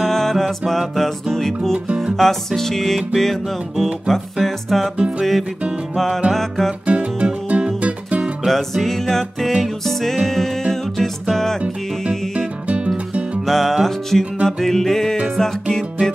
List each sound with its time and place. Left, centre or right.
0.0 s music: centre
4.1 s music: centre
5.9 s music: centre
6.9 s music: right
8.5 s music: centre
12.6 s music: right
13.5 s music: centre